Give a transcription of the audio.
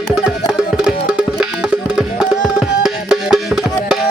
(no speech)